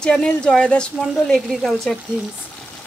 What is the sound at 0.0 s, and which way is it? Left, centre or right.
Speech, centre.